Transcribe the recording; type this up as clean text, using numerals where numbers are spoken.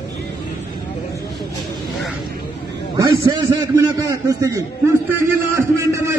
भाई शेष 1 मिनट है कुश्ती की। कुश्ती की लास्ट मिनट है भाई।